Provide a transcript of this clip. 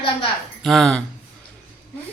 అర్థం కాదు. ఆ.